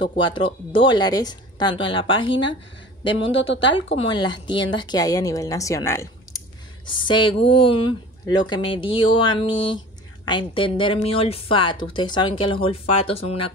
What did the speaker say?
$4, tanto en la página de Mundo Total como en las tiendas que hay a nivel nacional. Según lo que me dio a mí a entender mi olfato, ustedes saben que los olfatos son una